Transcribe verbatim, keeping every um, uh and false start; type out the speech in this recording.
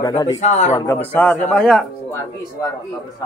Berada di keluarga besar ya, Bah, ya. Suwargi, suwargi.